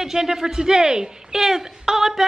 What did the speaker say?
Agenda for today is all about